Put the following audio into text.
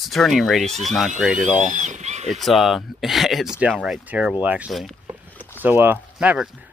The turning radius is not great at all. It's downright terrible, actually. So, Maverick.